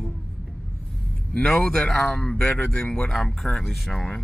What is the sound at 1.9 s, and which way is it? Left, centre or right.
A man's voice, left.